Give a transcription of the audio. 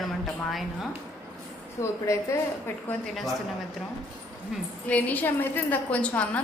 అనమాట మా ఆయన. సో ఇప్పుడైతే పెట్టుకొని తినేస్తున్నాం ఇద్దరం. లెనీష్ అమ్మ అయితే ఇందాక కొంచెం అన్నం.